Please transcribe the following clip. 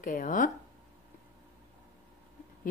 게요.